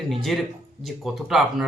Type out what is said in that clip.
নিজের যে কতটা আপনার।